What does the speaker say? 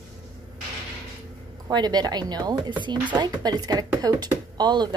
Quite a bit, I know, it seems like, but it's got to coat all of